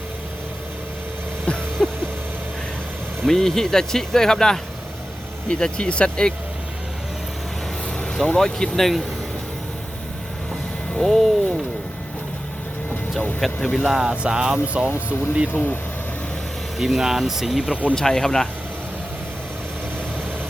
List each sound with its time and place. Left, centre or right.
1.5 s a sound: centre
3.2 s speech: centre
7.9 s speech: centre
10.9 s speech: centre
13.4 s speech: centre
13.8 s speech: centre
14.2 s speech: centre
15.5 s speech: left
16.7 s speech: centre
17.9 s speech: centre